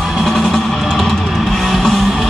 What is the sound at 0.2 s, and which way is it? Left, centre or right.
Music, centre.